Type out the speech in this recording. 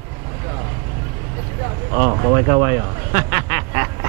Oh, kaway-kaway, oh.